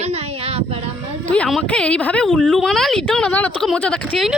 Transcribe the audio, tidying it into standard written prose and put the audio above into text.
তুই আমাকে এইভাবে উল্লু বানালি? দাঁড়া দাঁড়া, তোকে মজা দেখাচ্ছি। এই।